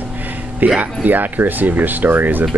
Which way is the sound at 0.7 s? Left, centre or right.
Right.